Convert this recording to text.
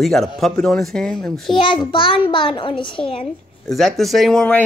He got a puppet on his hand? Let me see. He has Bon Bon on his hand. Is that the same one right